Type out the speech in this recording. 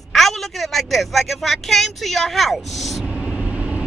I would look at it like this. Like if I came to your house.